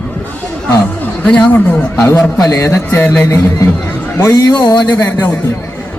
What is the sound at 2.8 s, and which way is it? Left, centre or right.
Music, left.